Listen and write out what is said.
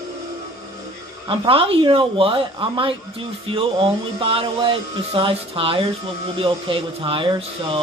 I'm probably, you know what? I might do fuel only, by the way, besides tires. We'll be okay with tires, so.